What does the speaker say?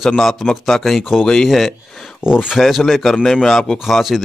रचनात्मकता कहीं खो गई है और फैसले करने में आपको खासी।